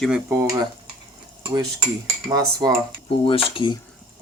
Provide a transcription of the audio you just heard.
Połowę łyżki masła, pół łyżki.